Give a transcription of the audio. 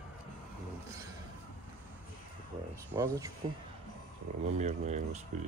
Вот. Смазочку, равномерно ее распределить.